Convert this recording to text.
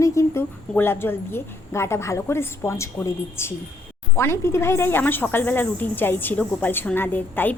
কিন্তু গোলাপ জল দিয়ে গাটা ভালো করে স্পঞ্জ করে দিচ্ছি। অনেক দিদিভাইরাই আমার সকালবেলা রুটিন চাইছিল গোপাল সোনাদের, তাই।